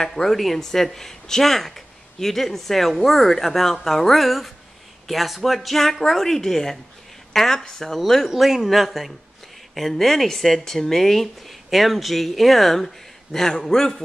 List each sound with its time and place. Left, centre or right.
0.0 s speech: centre
8.3 s speech: centre